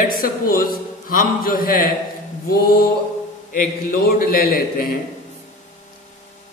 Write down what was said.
Let suppose हम जो है वो एक लोड ले लेते हैं।